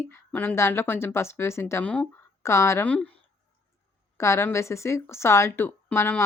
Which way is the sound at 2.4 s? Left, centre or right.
Left.